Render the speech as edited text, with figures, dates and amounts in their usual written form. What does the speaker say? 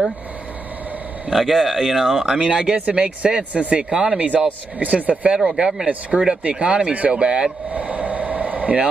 I guess, you know, I mean, I guess it makes sense since the economy's all, since the federal government has screwed up the economy so bad. You know,